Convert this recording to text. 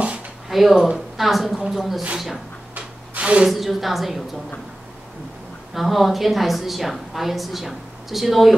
还有大乘空宗的思想，它唯识就是大乘有宗的嘛。然后天台思想、华严思想这些都有。